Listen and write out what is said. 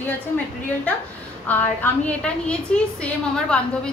আছে মেটেরিয়ালটা। আর আমি এটা নিয়েছি সেম আমার বান্ধবীর।